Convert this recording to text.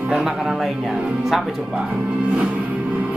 dan makanan lainnya. Sampai jumpa.